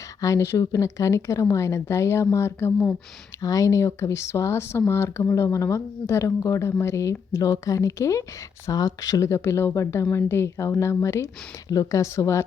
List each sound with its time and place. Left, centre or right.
0.2 s speech: left
3.4 s speech: left